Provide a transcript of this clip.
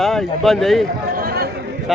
ఇబ్బంది అయ్యి.